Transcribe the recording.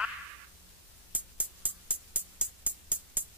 (no speech)